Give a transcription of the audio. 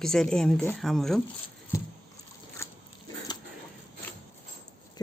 Güzel emdi hamurum.